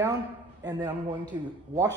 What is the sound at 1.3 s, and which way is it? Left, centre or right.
Speech, centre.